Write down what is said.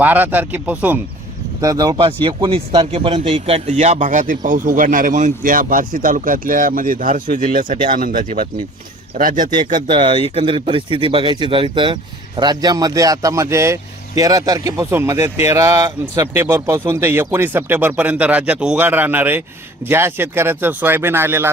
12 तारखेपासून तर जवळपास 19 तारखेपर्यंत या भागातील पाऊस उघडणार आहे, म्हणून त्या बार्शी तालुक्यातल्या म्हणजे धाराशिव जिल्ह्यासाठी आनंदाची बातमी. राज्यात एकंदरीत परिस्थिती बघायची झाली तर राज्यामध्ये आता म्हणजे 13 तारखेपासून म्हणजे 13 सप्टेंबरपासून ते 19 सप्टेंबरपर्यंत राज्यात उघाड राहणार आहे. ज्या शेतकऱ्याचं सोयाबीन आलेलं.